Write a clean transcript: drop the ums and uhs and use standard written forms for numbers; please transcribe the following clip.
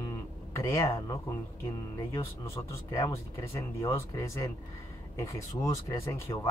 crea, ¿no? Con quien nosotros creamos. Si crees en Dios, crees en Jesús, crees en Jehová.